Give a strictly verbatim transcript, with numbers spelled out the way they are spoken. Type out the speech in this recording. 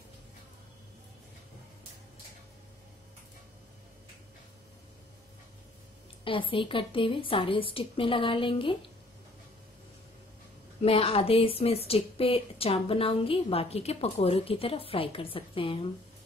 ऐसे ही करते हुए सारे स्टिक में लगा लेंगे। मैं आधे इसमें स्टिक पे चाप बनाऊंगी, बाकी के पकौड़ों की तरह फ्राई कर सकते हैं हम।